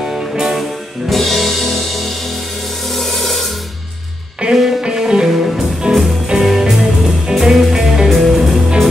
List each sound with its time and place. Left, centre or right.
0.0 s music: centre
2.9 s a sound: centre
4.4 s music: right; by 5.6 s centre
5.9 s music: right
7.3 s music: centre